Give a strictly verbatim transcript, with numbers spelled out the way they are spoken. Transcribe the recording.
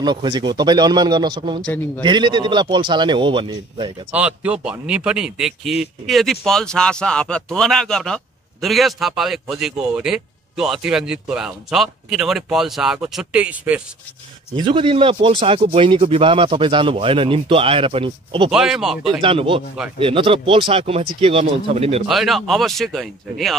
खोजेको तपाईँले अनुमान गर्न सक्नुहुन्छ? धेरैले त्यति बेला पल शाहलाई नै हो भन्ने रहेका छन्। त्यो भन्ने पनि देखि यदि पल शाहसँग आफूलाई तुलना गर्न दुर्गेश थापाले खोजेको हो भने त्यो अतिरञ्जित कुरा हुन्छ, किनभने पल शाहको छुट्टै स्पेस। हिजोको दिनमा पल शाहको बहिनीको विवाहमा तपाईँ जानु भएन, निम्तो आएर पनि अब जानुभयो ए, नत्र पल शाहकोमा चाहिँ के गर्नुहुन्छ भने मेरो होइन, अवश्य गइन्छ नि।